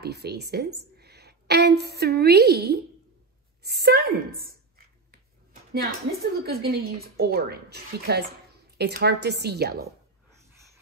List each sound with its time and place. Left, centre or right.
0.0 s a woman's voice: right
3.6 s a sound: right
6.4 s speech: right